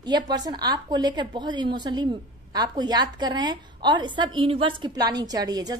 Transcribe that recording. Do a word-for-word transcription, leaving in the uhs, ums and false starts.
यह पर्सन आपको लेकर बहुत इमोशनली आपको याद कर रहे हैं और सब यूनिवर्स की प्लानिंग चल रही है।